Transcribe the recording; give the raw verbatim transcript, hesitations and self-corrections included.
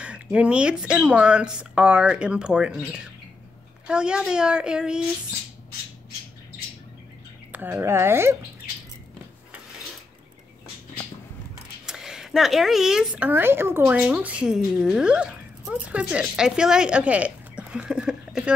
Your needs and wants are important. Hell yeah, they are, Aries. All right. Now, Aries, I am going to, let's put this. I feel like, okay, I feel